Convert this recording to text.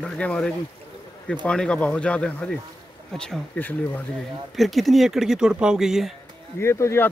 डर के मारे जी, ये पानी का बहाव ज़्यादा है ना जी। अच्छा, इसलिए भाग गई जी। फिर कितनी एकड़ की तोड़ पाओगे ये? ये तो जी।